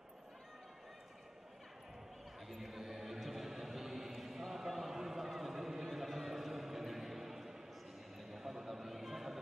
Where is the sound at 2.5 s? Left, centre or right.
Centre.